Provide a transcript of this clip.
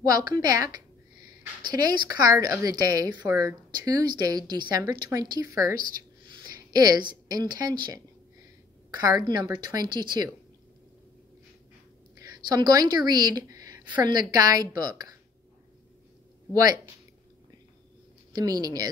Welcome back. Today's card of the day for Tuesday, December 21st is Intention, card number 22. So I'm going to read from the guidebook what the meaning is.